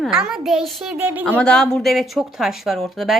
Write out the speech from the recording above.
Ama değişebilir. Ama daha burada evet çok taş var ortada.